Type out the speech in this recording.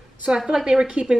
So I feel like they were keeping